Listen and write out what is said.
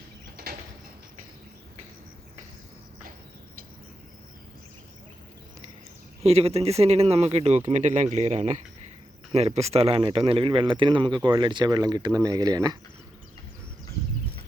25 സെൻറ്റിന് നമുക്ക് ഡോക്യുമെന്റ് എല്ലാം ക്ലിയറാണ്. നിരപ്പ് സ്ഥലമാണ് കേട്ടോ. നിലവിൽ വെള്ളത്തിന് നമുക്ക് കുഴലടിച്ചാൽ വെള്ളം കിട്ടുന്ന മേഖലയാണ്.